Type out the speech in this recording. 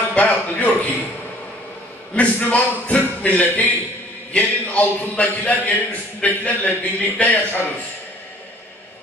Bayatlı diyor ki, Müslüman Türk milleti yerin altındakiler yerin üstündekilerle birlikte yaşarız.